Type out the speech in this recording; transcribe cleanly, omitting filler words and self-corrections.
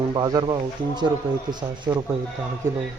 बाजारभाव 300 रुपये ते 600 रुपये 10 किलो.